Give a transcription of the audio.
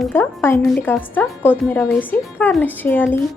పైనుండి కాస్త కొత్తిమీర వేసి గార్నిష్ చేయాలి.